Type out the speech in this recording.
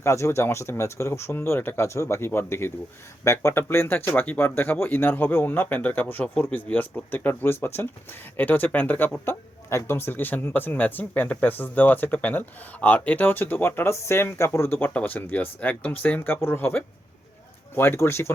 কাজ হবে, জামার সাথে ম্যাচ করে খুব সুন্দর একটা কাজ হবে। বাকি পার্ট দেখিয়ে দেবো। ব্যাক পার্টটা প্লেন থাকছে, বাকি পার্ট দেখাবো। ইনার হবে ওড়না, প্যান্টের কাপড় সহ 4 পিস ভিউয়ার্স প্রত্যেকটা ড্রেস পাচ্ছেন। এটা হচ্ছে প্যান্টের কাপড়টা, একদম সিল্কি শ্যান্টেন পাচ্ছেন, ম্যাচিং প্যান্টের প্যাসেজ দেওয়া আছে একটা প্যানেল। আর এটা হচ্ছে দুপাট্টাটা, সেম কাপড়ের দুপাট্টা পাচ্ছেন ভিউয়ার্স, একদম সেম কাপড়ের হবে, white gold chiffon.